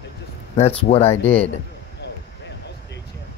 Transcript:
That's what I did.